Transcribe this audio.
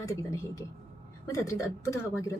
ವಿಧಾನ ಹೇಗೆ ಮತ್ತು ಅದರಿಂದ ಅದ್ಭುತವಾಗಿರುವ.